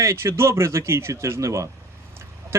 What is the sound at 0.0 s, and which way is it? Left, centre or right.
A man's voice, right.